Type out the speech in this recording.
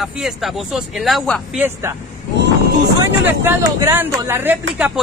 Fiesta, vos sos el agua fiesta. Tu sueño lo estás logrando, la réplica.